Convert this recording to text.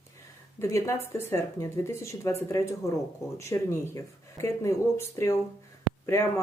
19 серпня 2023 року. Чернігів. Ракетний обстріл прямо.